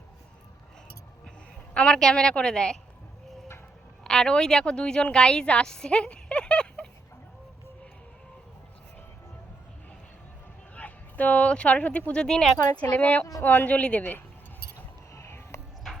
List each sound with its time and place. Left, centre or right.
1.7 s a woman's voice: centre
4.0 s a woman's voice: centre
10.8 s speech: left
12.8 s speech: left
15.1 s a sound: left